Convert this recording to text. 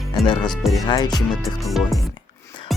Енергозберігаючими технологіями.